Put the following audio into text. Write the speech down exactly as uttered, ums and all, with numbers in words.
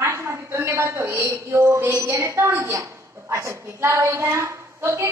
પાંચ માંથી ત્રણ ને બાદ કરો, એક ગયો, બે ગયા ને ત્રણ ગયા, તો પાછળ કેટલા વધ્યા? તો કે